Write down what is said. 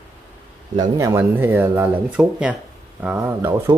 Lẫn nhà mình thì là lẫn suốt nha. Đó, đổ suốt.